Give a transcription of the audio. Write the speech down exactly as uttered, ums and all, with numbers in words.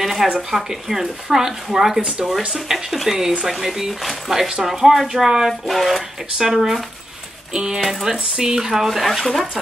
And it has a pocket here in the front where I can store some extra things, like maybe my external hard drive or et cetera. And let's see how the actual laptop.